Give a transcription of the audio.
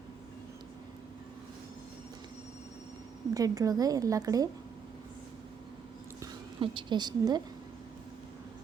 Bread ಒಳಗೆ ಎಲ್ಲ ಕಡೆ ಹಚ್ಕೇಸಿಂದ.